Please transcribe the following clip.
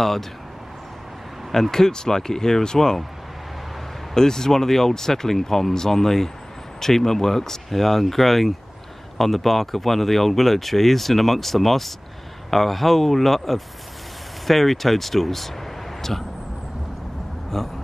And coots like it here as well. But this is one of the old settling ponds on the treatment works. They are growing on the bark of one of the old willow trees, and amongst the moss are a whole lot of fairy toadstools.